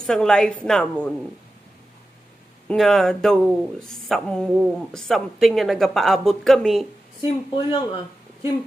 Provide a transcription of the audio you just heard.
Sang life namon nga daw something nga nagapaabot kami. Simple lang ah. Simple.